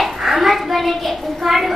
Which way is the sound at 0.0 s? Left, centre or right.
Centre.